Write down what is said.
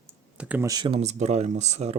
Таким чином збираємо серво.